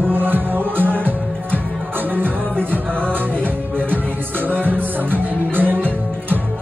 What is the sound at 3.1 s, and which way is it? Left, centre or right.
Music, right.